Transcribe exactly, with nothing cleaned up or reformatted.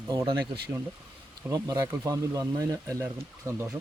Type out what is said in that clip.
ഉടനെ കൃഷിയുണ്ട്. അപ്പം മിറാക്കിൾ ഫാമിൽ വന്നതിന് എല്ലാവർക്കും സന്തോഷം.